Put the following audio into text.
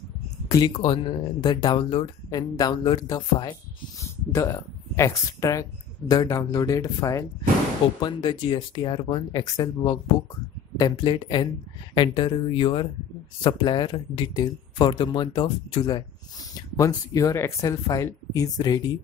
Click on the download and download the file. Extract the downloaded file. Open the GSTR1 Excel workbook template and enter your supplier detail for the month of July. Once your Excel file is ready,